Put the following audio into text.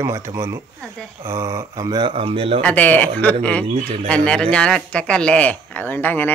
മാറ്റം വന്നു. അമ്മയെല്ലാം അതെ. അന്നേരം മെലിഞ്ഞിട്ടുണ്ടായിരുന്നു. അന്നേരം ഞാൻ ഒറ്റക്കല്ലേ, അതുകൊണ്ട് അങ്ങനെ.